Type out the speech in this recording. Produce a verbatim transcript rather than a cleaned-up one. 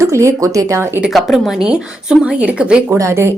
முதுகுலயே குத்திட்டான். இதுக்கப்புறமா நீ சும்மா இருக்கவே கூடாது.